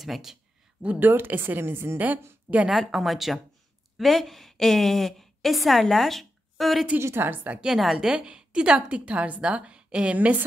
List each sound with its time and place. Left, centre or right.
0.0 s speech: centre
0.8 s a woman's voice: right
2.7 s a woman's voice: centre
7.2 s a woman's voice: right
7.6 s a woman's voice: centre
8.1 s a woman's voice: centre
10.1 s a woman's voice: right